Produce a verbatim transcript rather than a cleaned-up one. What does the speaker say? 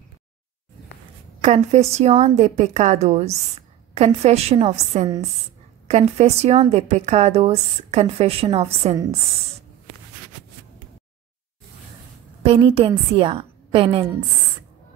Confesión de pecados, confession of sins. Confesión de pecados, confession of sins. Penitencia, penance.